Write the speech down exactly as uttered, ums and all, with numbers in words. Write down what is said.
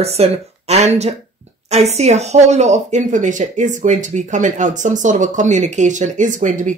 Person, and I see a whole lot of information is going to be coming out. Some sort of a communication is going to be